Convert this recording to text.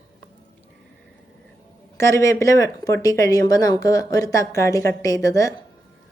കറിവേപ്പില പൊട്ടി കഴിയുമ്പോൾ നമുക്ക് ഒരു തക്കാളി കട്ട് ചെയ്തത്.